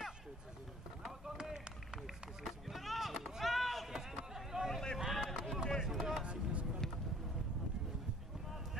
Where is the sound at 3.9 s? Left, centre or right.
Centre.